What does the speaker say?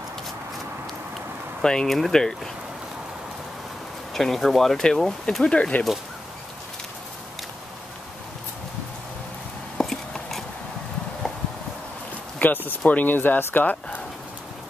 Playing in the dirt. Turning her water table into a dirt table. Gus is sporting his ascot.